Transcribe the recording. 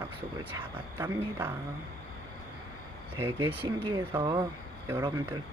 약속을 잡았답니다. 되게 신기해서 여러분들.